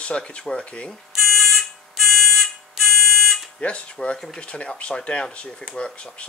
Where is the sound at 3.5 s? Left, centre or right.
Left.